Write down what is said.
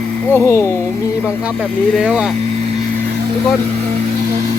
โอ้โห มีบังคับแบบนี้แล้วอ่ะ ทุกคน